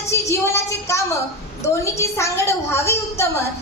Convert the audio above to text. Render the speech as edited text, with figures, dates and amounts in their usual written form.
जीवनाचे काम, दोन्हीची सांगड व्हावी उत्तम.